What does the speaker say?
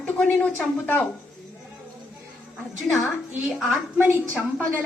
పట్టుకొని నువ్వు చంపుతావు. అర్జున, ఈ ఆత్మని చంపగల.